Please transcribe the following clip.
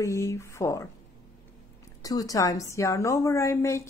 3, 4. 2 times yarn over I make.